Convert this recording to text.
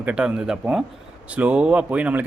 மார்க்கெட்டாக இருந்தது. அப்போ ஸ்லோவாக போய் நம்மளுக்கு.